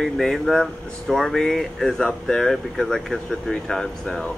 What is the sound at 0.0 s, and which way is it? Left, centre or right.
Speech, centre.